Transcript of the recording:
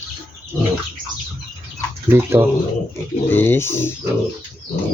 Dito is.